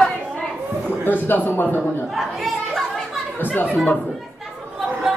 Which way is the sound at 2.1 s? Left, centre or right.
Centre.